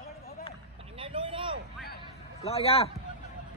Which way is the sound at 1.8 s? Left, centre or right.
Left.